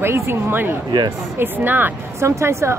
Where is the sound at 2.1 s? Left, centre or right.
Right.